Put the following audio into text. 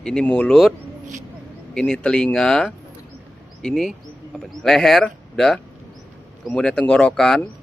Ini mulut, ini telinga, ini apa nih? Leher, udah. Kemudian tenggorokan.